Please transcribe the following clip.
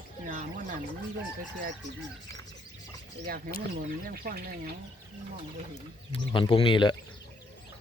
หญ้ามันนั่นมันลงไปเสียกิน อยากให้มันหมุนแม่งค้อนแม่งหยังมองบ่เห็น วันพรุ่งนี้แหละ